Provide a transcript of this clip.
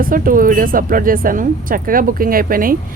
2 videos upload చేశాను, చక్కగా booking అయిపోయినాయి.